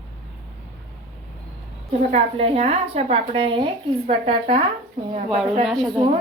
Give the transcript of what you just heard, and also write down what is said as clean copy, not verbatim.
हे बघा, आपल्या ह्या अशा पापड्या आहे. किस बटाटा, बटाटा वाळून अशा किसून.